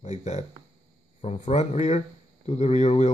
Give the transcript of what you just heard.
Like that. From front rear to the rear wheel.